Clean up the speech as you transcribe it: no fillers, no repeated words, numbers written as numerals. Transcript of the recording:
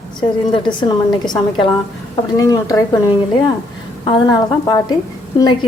சரி இந்த டிஷ்ஷு நம்ம இன்றைக்கி சமைக்கலாம் அப்படி நீங்களும் ட்ரை பண்ணுவீங்க இல்லையா? அதனால தான் பாட்டி இன்றைக்கி.